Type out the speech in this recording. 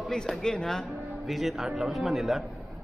Please, again ha, visit Art Lounge Manila.